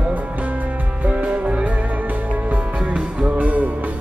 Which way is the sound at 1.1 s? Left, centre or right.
Right.